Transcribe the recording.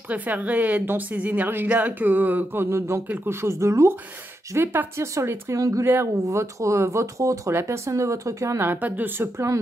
Je préférerais être dans ces énergies-là que dans quelque chose de lourd. Je vais partir sur les triangulaires où votre autre, la personne de votre cœur n'arrête pas de se plaindre.